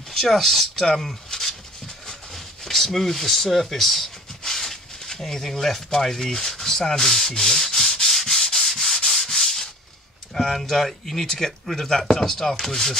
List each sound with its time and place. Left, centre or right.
0.1 s speech: centre
4.4 s a sound: centre
10.3 s speech: centre